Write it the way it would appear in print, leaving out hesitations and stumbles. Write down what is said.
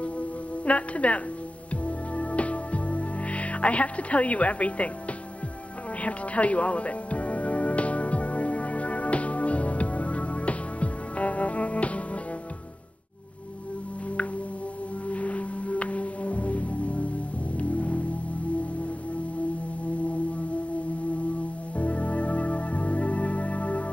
Not to them. I have to tell you everything. I have to tell you all of it.